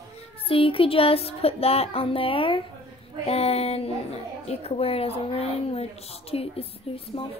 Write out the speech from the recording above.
So you could just put that on there, and you could wear it as a ring, which is too small.